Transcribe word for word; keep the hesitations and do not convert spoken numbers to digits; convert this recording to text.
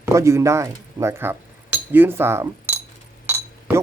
ก็ยืนได้นะครับ ยืน สาม ยก